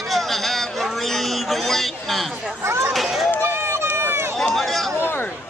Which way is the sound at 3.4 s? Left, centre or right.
Right.